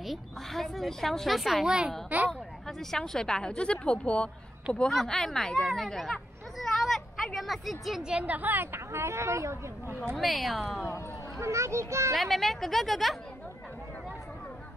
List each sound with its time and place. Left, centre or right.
0.0 s a woman's voice: centre
2.0 s speech: right
2.9 s a woman's voice: centre
6.6 s a sound: centre
7.3 s a woman's voice: centre
8.0 s speech: centre; by 9.9 s right
10.1 s a woman's voice: centre
11.3 s a child's voice: right
12.1 s a woman's voice: centre